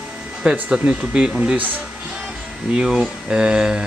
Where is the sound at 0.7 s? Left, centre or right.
Centre.